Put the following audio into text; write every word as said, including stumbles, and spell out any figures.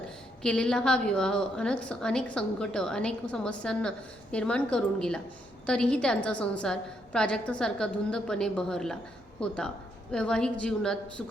केलेला हा विवाह अनेक अनेक संकटं, अनेक समस्यांना निर्माण करून गेला. तरीही त्यांचा संसार प्राजक्तासारखा धुंदपणे बहरला होता. वैवाहिक जीवनात सुख.